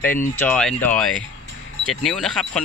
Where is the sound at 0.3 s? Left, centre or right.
Centre.